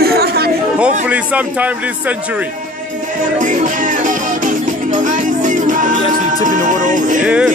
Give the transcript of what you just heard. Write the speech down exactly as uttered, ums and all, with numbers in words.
Hopefully sometime this century. He actually tipping the water over. Yeah.